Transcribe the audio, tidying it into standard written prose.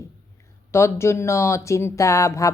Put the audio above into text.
তজ্জন্য চিন্তা ভাব।